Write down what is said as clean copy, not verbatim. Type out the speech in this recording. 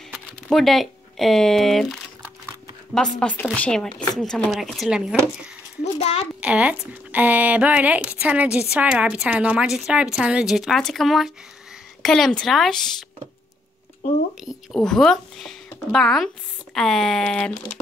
Burada basbaslı bir şey var. İsmini tam olarak hatırlamıyorum. Bu da Evet. Böyle iki tane cetvel var. Bir tane normal cetvel, bir tane de cetvel takımı var. Kalem tıraş. Uhu. Bant.